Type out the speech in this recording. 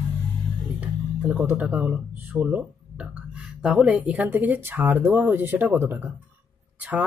Litre. তাহলে কত টাকা হলো? 16 টাকা। তাহলে এখান থেকে যে ছাড় দেওয়া হয়েছে সেটা কত টাকা? ছাড়।